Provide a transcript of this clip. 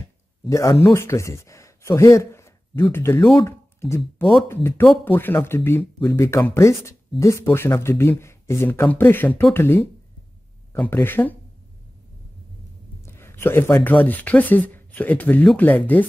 There are no stresses. So here, due to the load, the top portion of the beam will be compressed. This portion of the beam is in compression, totally compression. So if I draw the stresses, so it will look like this.